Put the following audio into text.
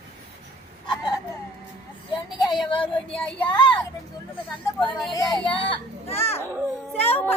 என்னைக்கு ஐயா வருவ நீ ஐயா? சொல்லுங்க, சண்டை போடுவாரு. ஐயா. சேவ்.